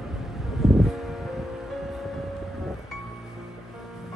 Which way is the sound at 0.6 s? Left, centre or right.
Centre.